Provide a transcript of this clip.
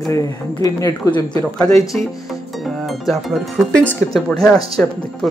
Green ନେଟ୍କୁ ଯେମିତି ରଖାଯାଇଛି, ଯାହାଫଳରେ ଫ୍ରୁଟିଂସ୍ କେତେ ବଢ଼ିଆ ଆସିଛି ଆପଣ ଦେଖିପାରୁଥିବେ।